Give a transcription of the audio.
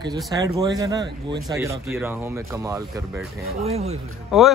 कि जो sad boys है ना, वो इनसे आगे इश्क की राहों में कमाल कर बैठे हैं। ओए होए होए। ओए।